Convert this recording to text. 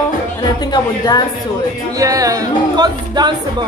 And I think I will dance to it. Yeah, because it's danceable.